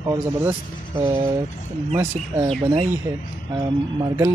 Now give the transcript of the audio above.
और ज़बरदस्त मस्जिद बनाई है। मारगल्ला।